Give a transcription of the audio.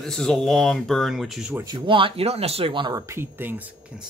This is a long burn, which is what you want. You don't necessarily want to repeat things.